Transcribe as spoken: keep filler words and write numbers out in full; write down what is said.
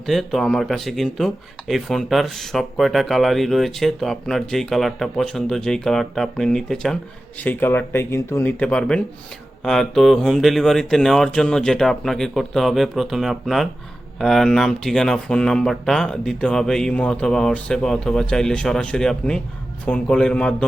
তো আমার কাছে কিন্তু এই ফোনটার সব কয়টা কালারই রয়েছে। তো আপনার যেই কালারটা পছন্দ, যেই কালারটা আপনি নিতে চান, সেই কালারটাই কিন্তু নিতে পারবেন। তো হোম ডেলিভারিতে নেওয়ার জন্য যেটা আপনাকে করতে হবে, প্রথমে আপনার নাম, ঠিকানা, ফোন নাম্বারটা দিতে হবে ইমো অথবা হোয়াটসঅ্যাপ, অথবা চাইলে সরাসরি আপনি ফোন কলের মাধ্যমে।